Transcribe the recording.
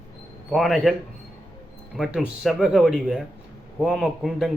பானைகள் மற்றும் செவ்வக வடிவ ஹோம குண்டங்கள்.